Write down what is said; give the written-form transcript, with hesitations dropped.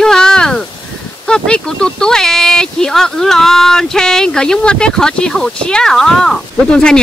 Txog txij kuv tus tub es chim o wb los ntshe nkawd yeej muaj tej qhov tsis haum siab os. Kuv tus ntxhais niam.